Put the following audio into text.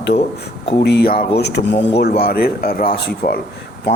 20 August মঙ্গলবারের রাশিফল।